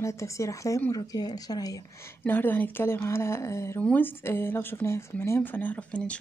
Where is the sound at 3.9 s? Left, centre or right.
Left.